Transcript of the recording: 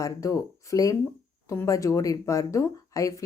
Flame ತುಂಬ ಜೋರಿರಬಾರ್ದು, high.